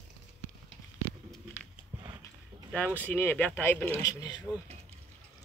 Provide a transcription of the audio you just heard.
دامو سینینه بیا تایب بنیمش بنیش.